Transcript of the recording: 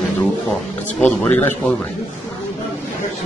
Друго какво? Като си по-добър, играеш по-добре.